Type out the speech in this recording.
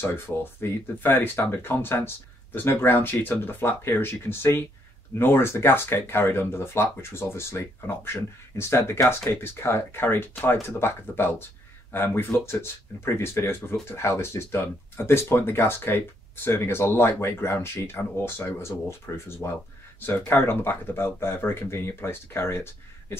So forth. The fairly standard contents. There's no groundsheet under the flap here, as you can see, nor is the gas cape carried under the flap, which was obviously an option. Instead, the gas cape is carried tied to the back of the belt. We've looked at, in previous videos, we've looked at how this is done. At this point, the gas cape serving as a lightweight ground sheet and also as a waterproof as well. So carried on the back of the belt there, very convenient place to carry it. It's